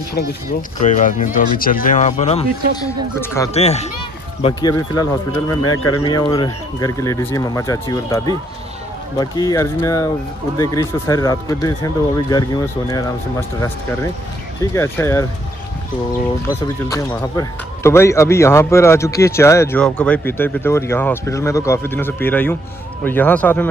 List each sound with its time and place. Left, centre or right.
0.1 s speech: left; by 15.2 s centre
16.4 s speech: centre